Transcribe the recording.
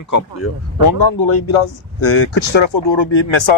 Kaplıyor. Ondan dolayı biraz kıç tarafa doğru bir mesafe.